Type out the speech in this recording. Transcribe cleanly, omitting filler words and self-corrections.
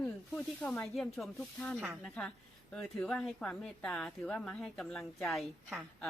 ผู้ที่เข้ามาเยี่ยมชมทุกท่าน ค่ะ นะคะถือว่าให้ความเมตตาถือว่ามาให้กำลังใจ ค่ะ